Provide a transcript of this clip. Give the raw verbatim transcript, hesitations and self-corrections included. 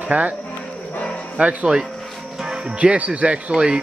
Cat. Actually, Jess is actually